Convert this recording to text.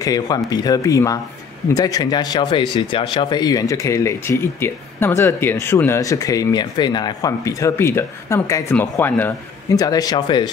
可以换比特币吗？你在全家消费时，只要消费1元就可以累积1点，那么这个点数呢是可以免费拿来换比特币的。那么该怎么换呢？你只要在消费的